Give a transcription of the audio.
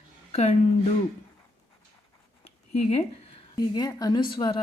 ಕಂಡು. ಹೀಗೆ ಹೀಗೆ ಅನುಸ್ವಾರ.